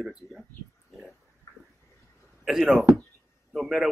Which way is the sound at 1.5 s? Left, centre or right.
Left.